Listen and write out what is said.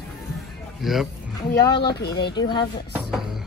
Yep. We are lucky. They do have this.